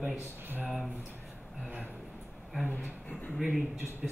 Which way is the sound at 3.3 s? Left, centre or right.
Centre.